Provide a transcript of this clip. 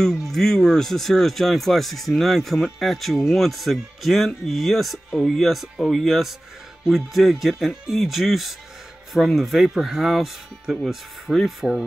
Viewers, this here is Johnny Fly 69 coming at you once again. Yes, oh yes, oh yes. We did get an e-juice from the Vaporhouse that was free for